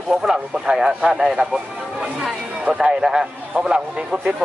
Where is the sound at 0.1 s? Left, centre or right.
Centre.